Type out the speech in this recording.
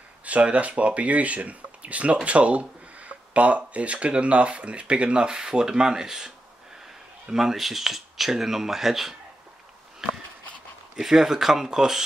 So that's what I'll be using. It's not tall, but it's good enough and it's big enough for the mantis. The mantis is just chilling on my head. If you ever come across